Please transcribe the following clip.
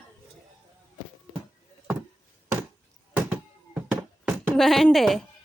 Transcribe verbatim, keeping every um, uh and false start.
വേണ്ടേ?